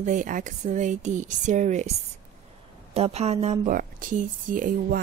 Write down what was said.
VXVD series. The part number TGA1.